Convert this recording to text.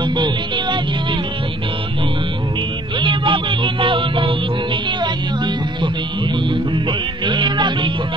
Tudi bakwikila ulongo.